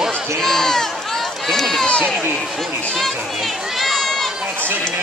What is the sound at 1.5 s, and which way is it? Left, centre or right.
Run, centre.